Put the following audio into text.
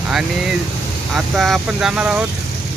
आणि आता आपण जाणार आहोत.